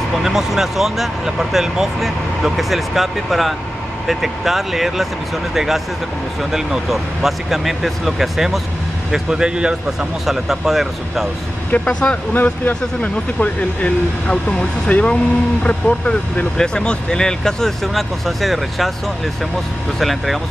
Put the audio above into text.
Ponemos una sonda en la parte del mofle, lo que es el escape, para detectar, leer las emisiones de gases de combustión del motor. Básicamente es lo que hacemos. Después de ello ya los pasamos a la etapa de resultados. ¿Qué pasa una vez que ya se hace el diagnóstico? ¿El automovilista se lleva un reporte de lo que Le hacemos, en el caso de ser una constancia de rechazo, le hacemos, pues se la entregamos.